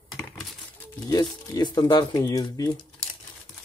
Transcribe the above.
Есть и стандартный USB.